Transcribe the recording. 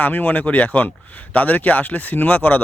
আমি মনে করি এখন তাদেরকে আসলে সিনেমা করা।